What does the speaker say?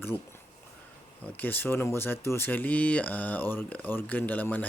Group. Okey, so nombor satu sekali, organ dalaman.